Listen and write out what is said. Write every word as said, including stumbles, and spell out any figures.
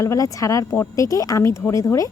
সকালবেলা ছাড়ার পর থেকে আমি ধরে ধরে।